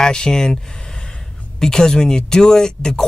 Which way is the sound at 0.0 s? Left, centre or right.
Centre.